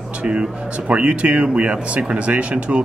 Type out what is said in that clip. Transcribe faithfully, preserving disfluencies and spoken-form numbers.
To support YouTube. We have the synchronization tool.